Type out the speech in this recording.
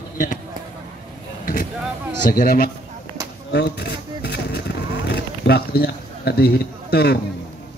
Ya. Segera masuk. Waktunya dihitung.